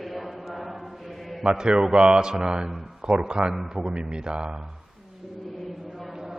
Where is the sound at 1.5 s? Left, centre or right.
Centre.